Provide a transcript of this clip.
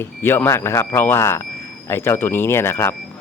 เยอะมากนะครับ เพราะว่าไอ้เจ้าตัวนี้เนี่ยนะครับ